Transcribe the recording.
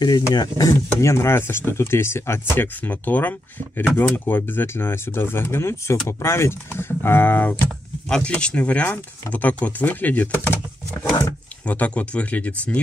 Передняя. Мне нравится, что тут есть отсек с мотором. Ребенку обязательно сюда заглянуть, все поправить. Отличный вариант. Вот так вот выглядит. Вот так вот выглядит снизу.